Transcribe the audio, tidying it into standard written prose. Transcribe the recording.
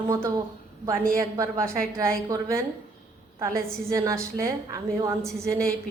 মতো বানিয়ে একবার বাসায় ট্রাই করবেন। তালের সিজন আসলে আমি অন সিজনে এই।